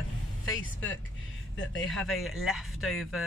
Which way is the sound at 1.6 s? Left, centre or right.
Left.